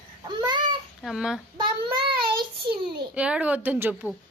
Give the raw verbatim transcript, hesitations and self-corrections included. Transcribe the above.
అమ్మా. అమ్మా. బొమ్మ వేసింది. ఏడవద్దని చెప్పు.